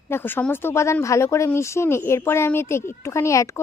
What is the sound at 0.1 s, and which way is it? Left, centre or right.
Speech, left.